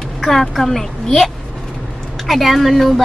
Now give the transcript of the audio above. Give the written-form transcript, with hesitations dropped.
Ke McD ada menu.